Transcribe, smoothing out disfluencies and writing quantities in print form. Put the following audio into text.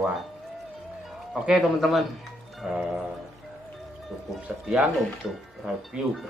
Oke teman-teman, cukup sekian untuk review.